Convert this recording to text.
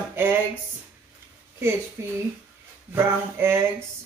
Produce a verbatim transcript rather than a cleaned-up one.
Eggs, K H P brown eggs.